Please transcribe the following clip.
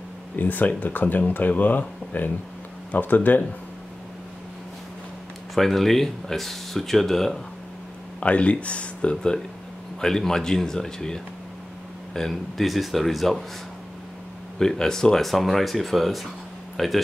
inside the conjunctiva, and after that, finally, I suture the eyelids, the eyelid margins actually, and this is the results. Wait, so I summarize it first. I just